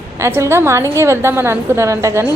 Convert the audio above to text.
యాక్చువల్గా మార్నింగే వెళ్దామని అనుకున్నారంట, కానీ.